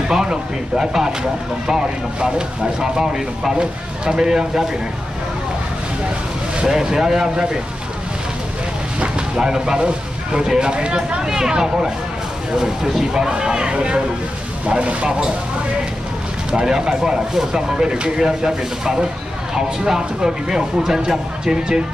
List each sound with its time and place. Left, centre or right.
0.1 s speech: centre
6.6 s speech: centre
9.4 s speech: centre
15.0 s speech: centre
16.5 s speech: centre